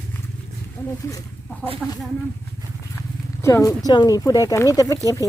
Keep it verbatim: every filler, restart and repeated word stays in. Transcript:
ก็เลยซื้อเอาของไปให้เรานำ ช่วงช่วงนี้ผู้ใดก็มีแต่ไปเก็บเห็ด